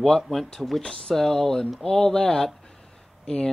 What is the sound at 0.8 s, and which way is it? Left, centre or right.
Speech, centre.